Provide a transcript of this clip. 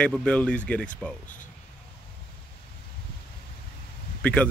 Capabilities get exposed. Because